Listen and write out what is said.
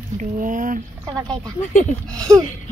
Dua. Sabar, Kaita.